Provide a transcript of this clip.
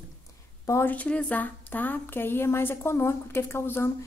Pode utilizar, tá? Porque aí é mais econômico do que ficar usando.